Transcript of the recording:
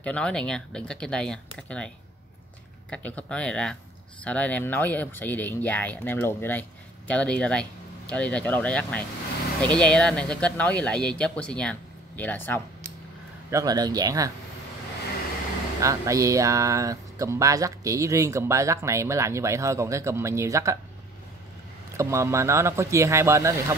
Chỗ nối này nha, đừng cắt trên đây nha, cắt chỗ này, cắt chỗ khớp nối này ra. Sau đó anh em nối với một sợi dây điện dài, anh em luồn vô đây cho nó đi ra đây, cho đi ra chỗ đầu đáy jack này. Thì cái dây đó anh em sẽ kết nối với lại dây chớp của xi nhan. Vậy là xong, rất là đơn giản ha. Đó, tại vì cùm ba jack, chỉ riêng cùm ba jack này mới làm như vậy thôi, còn cái cùm mà nhiều jack á, cùm mà nó có chia hai bên đó thì không.